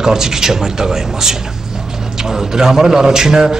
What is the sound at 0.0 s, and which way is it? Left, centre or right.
A woman's voice, centre.